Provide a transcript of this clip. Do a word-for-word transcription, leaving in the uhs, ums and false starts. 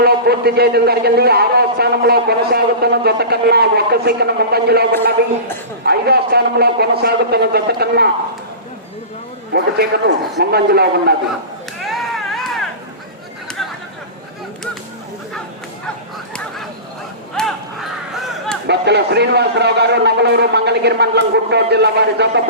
పూర్తి చేయడం జరిగింది. ఆరో స్థానంలో కొనసాగుతున్న జత కన్నా ఒక సెకండ్ ముందంజలో ఉన్నవి. ఐదో స్థానంలో కొనసాగుతున్న జత కన్నా ఒక సెకండ్ ముందంజలో ఉన్నది. బత్తల శ్రీనివాసరావు గారు, నవులూరు, మంగళగిరి మండలం, గుంటూరు జిల్లా వారి జత.